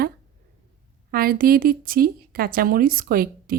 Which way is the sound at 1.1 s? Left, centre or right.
Right.